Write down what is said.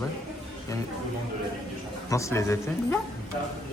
Yani nasıl lezzeti? Güzel.